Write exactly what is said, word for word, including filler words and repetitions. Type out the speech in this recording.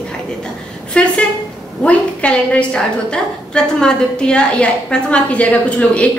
दिखाई देता। फिर से वही कैलेंडर स्टार्ट होता है, प्रथमा द्वितीया, या प्रथमा की जगह कुछ लोग एक।